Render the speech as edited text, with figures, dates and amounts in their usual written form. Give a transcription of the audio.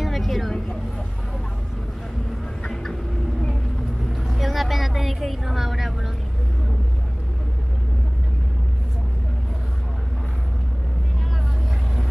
No me quiero ir. Es una pena tener que irnos ahora a Bolonia.